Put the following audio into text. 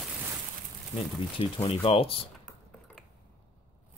It's meant to be 220 volts.